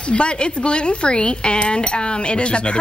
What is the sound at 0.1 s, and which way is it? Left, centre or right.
Speech, left.